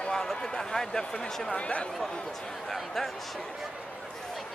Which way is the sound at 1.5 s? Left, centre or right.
Left.